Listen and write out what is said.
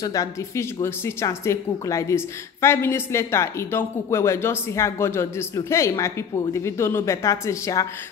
So that the fish go see chance take cook like this. 5 minutes later, e don cook well well. Just see how gorgeous this look. Hey, my people, Davido no better thing sha.